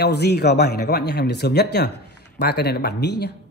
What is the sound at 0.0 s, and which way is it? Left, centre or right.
Speech, left.